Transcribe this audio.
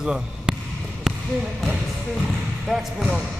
Well. Spin, I have to spin, backspin on it.